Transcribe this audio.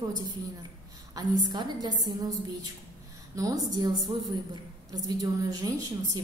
Против Инар. Они искали для сына узбечку, но он сделал свой выбор – разведенную женщину с